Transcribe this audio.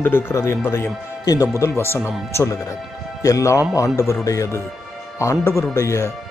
கொண்டிருக்கிறது என்பதையும் இந்த முதல் வசனம் சொல்லுகிறது. எல்லாம் ஆண்டவருடையது. ஆண்டவருடைய